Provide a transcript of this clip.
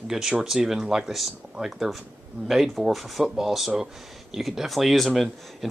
Good shorts, even like they're made for football. So you could definitely use them in